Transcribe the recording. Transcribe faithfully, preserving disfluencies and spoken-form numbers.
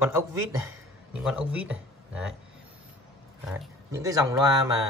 Con ốc vít này, những con ốc vít này. Đấy. Đấy. Những cái dòng loa mà.